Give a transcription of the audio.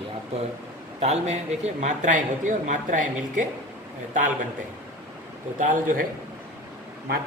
आप ताल में देखिए मात्राएं होती है और मात्राएं मिलके ताल बनते हैं। तो ताल जो है।